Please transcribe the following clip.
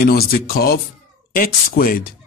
Minus the curve x squared.